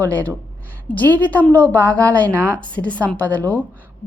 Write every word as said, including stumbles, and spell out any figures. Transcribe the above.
జీవితంలో భాగాలైన సిరి సంపదలు.